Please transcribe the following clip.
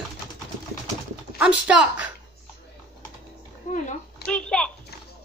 I'm stuck. Oh, no. Reset.